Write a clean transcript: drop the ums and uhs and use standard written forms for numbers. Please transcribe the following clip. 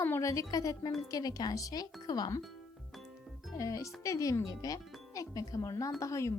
Hamura dikkat etmemiz gereken şey kıvam. İşte dediğim gibi ekmek hamurundan daha yumuşak.